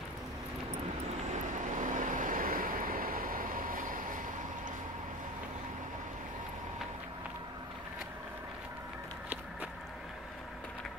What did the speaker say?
(no speech)